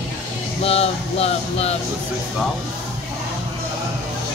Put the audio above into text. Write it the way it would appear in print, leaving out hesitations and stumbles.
Love, love, love. For $6?